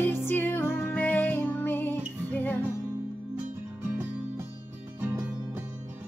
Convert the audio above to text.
You made me feel.